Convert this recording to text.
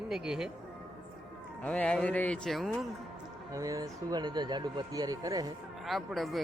જિંદગી છે. હવે આવી રહી છે ઊંઘ. હવે સુવાની જો જાડુ પર તૈયારી કરે છે. આપણે ભાઈ.